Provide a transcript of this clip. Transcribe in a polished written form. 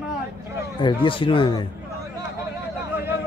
El 19.